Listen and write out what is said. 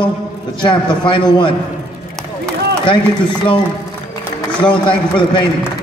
The champ, the final one. Thank you to Sloan. Sloan, thank you for the painting.